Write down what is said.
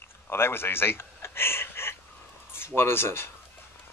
Oh, that was easy. What is it?